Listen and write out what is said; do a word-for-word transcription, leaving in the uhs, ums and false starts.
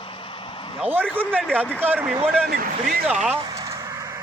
ఎవరికి ఉందండి అధికారం ఇవ్వడానికి ఫ్రీగా?